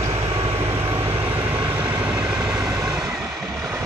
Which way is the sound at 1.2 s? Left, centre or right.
Right.